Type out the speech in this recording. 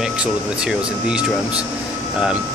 Mix all of the materials in these drums.